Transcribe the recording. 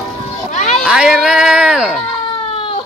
Ayo Rel.